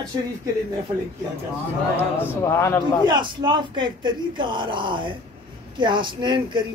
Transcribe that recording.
शरीफ के लिए महफिलें किया करते हैं। सुभान अल्लाह। ये असलाफ का एक तरीका आ रहा है कि हसनैन करीम।